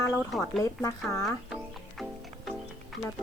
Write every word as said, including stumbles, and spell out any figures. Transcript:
เราถอดเล็บนะคะ แล้ว